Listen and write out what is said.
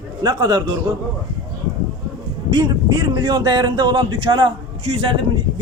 Ne kadar doğru? 1 milyon değerinde olan dükkana 250